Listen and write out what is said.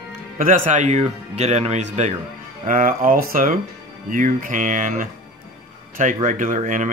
But that's how you get enemies bigger. Also, you can take regular enemies.